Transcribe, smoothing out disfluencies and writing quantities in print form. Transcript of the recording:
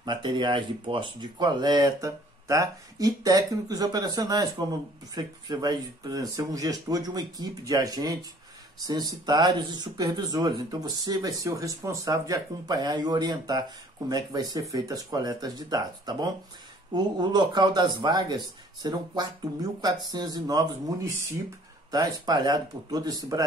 Materiais de posto de coleta, tá? E técnicos operacionais, como você vai, por exemplo, ser um gestor de uma equipe de agentes censitários e supervisores. Então você vai ser o responsável de acompanhar e orientar como é que vai ser feitas as coletas de dados, tá bom? O local das vagas serão 4.409 municípios, tá? Espalhado por todo esse Brasil.